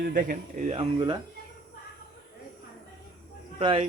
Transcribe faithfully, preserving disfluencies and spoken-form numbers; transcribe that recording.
দেখেন এই আমগুলা প্রায়।